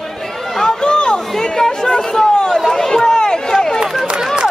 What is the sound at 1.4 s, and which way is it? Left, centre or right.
Chatter, centre.